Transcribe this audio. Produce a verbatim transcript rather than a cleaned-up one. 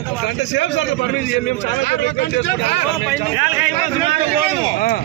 గంట సేపు sir permission మేము చాలా రిక్వెస్ట్ చేసుకుంటాం.